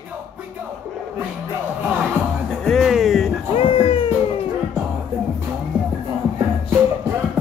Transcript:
Hey.